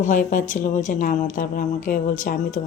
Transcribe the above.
ভয় পাচ্ছিলো, বলছে না মা। তারপর আমাকে বলছে আমি তোমার।